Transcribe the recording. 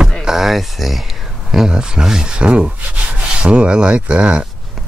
I see. Yeah, that's nice. Ooh. Ooh, I like that.